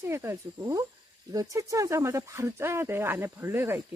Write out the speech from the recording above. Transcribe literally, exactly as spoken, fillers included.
해가지고 이거 채취하자마자 바로 쪄야 돼요. 안에 벌레가 있기.